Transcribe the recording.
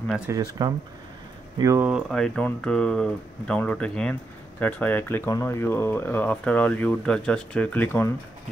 Messages come. I don't download again, that's why I click on no. You after all you just click on.